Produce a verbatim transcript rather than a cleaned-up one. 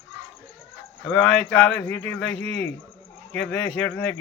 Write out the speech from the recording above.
હવે અહીં ચારે સીટી લખી કે જે શેઠને.